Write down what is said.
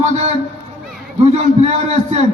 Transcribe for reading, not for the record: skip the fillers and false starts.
আমাদের দুজন প্লেয়ার এসছেন।